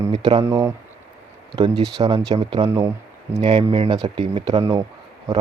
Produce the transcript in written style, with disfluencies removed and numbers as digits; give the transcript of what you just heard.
मित्रांनो, रणजित सरांच्या मित्रांनो न्याय मिळण्यासाठी मित्रांनो.